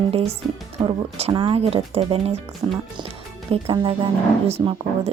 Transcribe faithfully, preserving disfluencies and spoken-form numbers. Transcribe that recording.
ಡೇಸ್ವರೆಗೂ ಚೆನ್ನಾಗಿರುತ್ತೆ ಬೆಣ್ಣೆ ಕುಸುಮ. ಬೇಕಂದಾಗ ನೀವು ಯೂಸ್ ಮಾಡ್ಕೋಬೋದು.